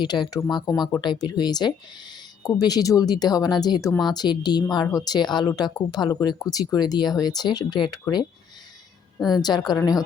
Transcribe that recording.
এটা একটু মাখো মাখো টাইপের হয়ে যায়। খুব বেশি ঝোল দিতে হবে না, যেহেতু মাছের ডিম আর হচ্ছে আলুটা খুব ভালো করে কুচি করে দেওয়া হয়েছে গ্রেট করে, যার কারণে।